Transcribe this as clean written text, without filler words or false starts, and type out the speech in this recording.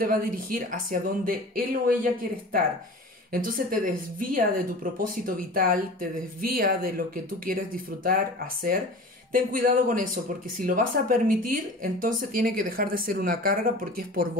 Te va a dirigir hacia donde él o ella quiere estar. Entonces te desvía de tu propósito vital, te desvía de lo que tú quieres disfrutar, hacer. Ten cuidado con eso, porque si lo vas a permitir, entonces tiene que dejar de ser una carga porque es por